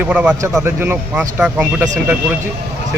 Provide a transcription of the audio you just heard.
পড়া বাচ্চা, তাদের জন্য 5টা কম্পিউটার সেন্টার করেছি।